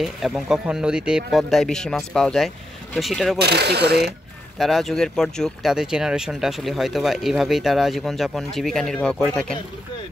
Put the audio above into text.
এবং কখন নদীতে পদ্মায় বেশি মাছ পাওয়া যায়। তো সেটার উপর ভিত্তি করে তারা যুগের পর যুগ তাদের জেনারেশনটা আসলে হয়তোবা এভাবেই তারা জীবনযাপন জীবিকা নির্বাহ করে থাকেন।